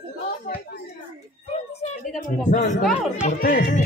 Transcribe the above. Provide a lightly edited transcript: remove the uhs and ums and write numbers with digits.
Cortez.